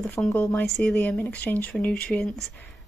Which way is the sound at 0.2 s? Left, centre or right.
Centre.